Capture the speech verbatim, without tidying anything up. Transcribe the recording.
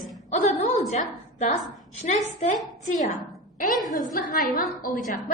O da ne olacak? Das schnellste Tier. En hızlı hayvan olacak.